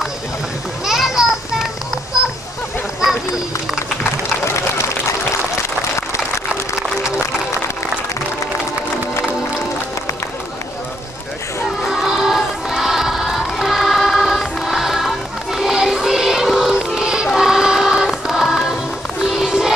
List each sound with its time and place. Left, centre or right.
0.8 s music: centre
4.6 s a sound: left
11.8 s music: centre